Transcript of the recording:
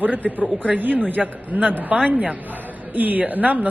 Говорити про Україну як надбання, і нам.